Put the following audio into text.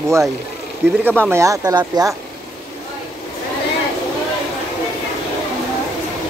Buhay. Bibili ka ba mamaya, talapia?